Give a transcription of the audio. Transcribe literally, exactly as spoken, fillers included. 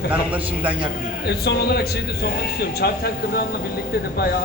Ben onları şimdiden yakmayayım. E, son olarak şey de sormak istiyorum. Çarter Kıvran'la birlikte de bayağı